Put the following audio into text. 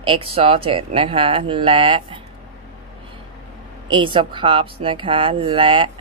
Exalted นะคะและ Ace of Cups นะคะและ